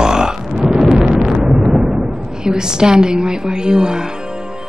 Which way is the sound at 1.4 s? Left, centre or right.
Right.